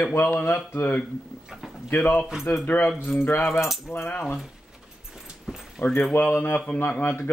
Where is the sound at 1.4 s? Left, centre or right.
Centre.